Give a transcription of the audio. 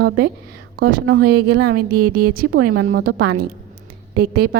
হবে। কষানো হয়ে গেলে আমি দিয়ে দিয়েছি পরিমাণ মতো পানি। দেখতেই।